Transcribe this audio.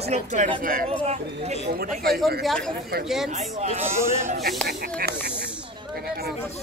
Okay, on behalf of the gents.